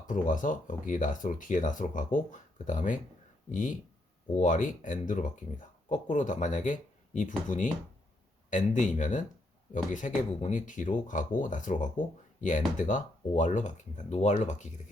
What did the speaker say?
앞으로 가서 여기 not으로 뒤에 not으로 가고 그 다음에 이 OR이 AND로 바뀝니다. 거꾸로 다 만약에 이 부분이 AND이면은 여기 세 개 부분이 뒤로 가고 not으로 가고 이 AND가 OR로 바뀝니다. NOR로 바뀌게 되겠죠.